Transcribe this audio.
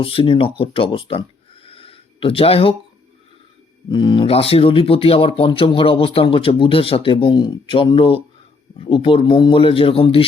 অশ্বিনী নক্ষত্র অবস্থান। তো যাই হোক, রাশির অধিপতি আবার পঞ্চম ঘরে অবস্থান করছে বুধের সাথে, এবং চন্দ্র উপর মঙ্গলের যেরকম দৃষ্টি।